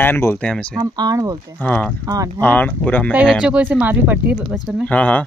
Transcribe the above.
ऐन बोलते हैं हम इसे। हम आन बोलते हैं। हाँ, आन, आन और हम कई बच्चों को इसे मार भी पड़ती है बचपन में। हाँ।